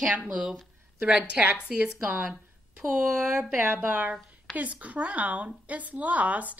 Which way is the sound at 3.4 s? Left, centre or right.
Right.